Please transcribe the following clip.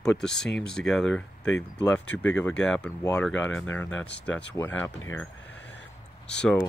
put the seams together, they left too big of a gap and water got in there, and that's what happened here. So.